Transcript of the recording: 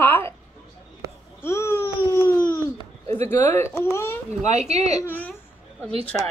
Hot? Is it good? Mm-hmm. You like it? Mm-hmm. Let me try.